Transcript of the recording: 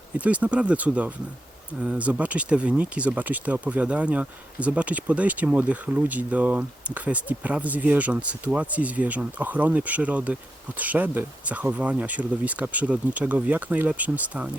I to jest naprawdę cudowne. Zobaczyć te wyniki, zobaczyć te opowiadania, zobaczyć podejście młodych ludzi do kwestii praw zwierząt, sytuacji zwierząt, ochrony przyrody, potrzeby zachowania środowiska przyrodniczego w jak najlepszym stanie.